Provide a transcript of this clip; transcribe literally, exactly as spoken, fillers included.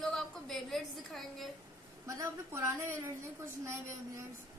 लोग आपको बेब्लेड्स दिखाएंगे, मतलब अपने पुराने बेब्लेड्स नहीं, कुछ नए बेब्लेड्स।